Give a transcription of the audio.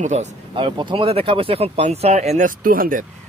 Motors. আৰু প্ৰথমতে দেখা পাইছে এখন পালচাৰ NS 200।